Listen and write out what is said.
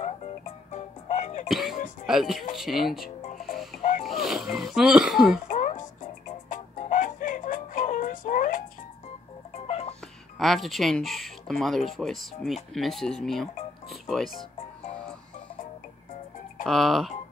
I have to change. My favorite color is orange. I have to change the mother's voice, Mrs. Mew's voice.